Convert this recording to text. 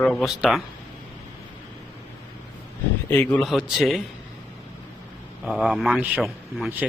অবস্থা। এইগুলো হচ্ছে মাংসের।